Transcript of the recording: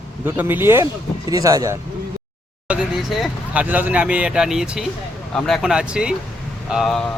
দুটো মিলিয়ে 30,000 দিয়েছে। 30,000-এ আমি এটা নিয়েছি। আমরা এখন আছি।